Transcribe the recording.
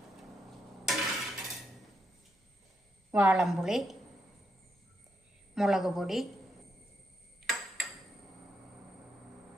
വാളംപുളി, മുളക് പൊടി.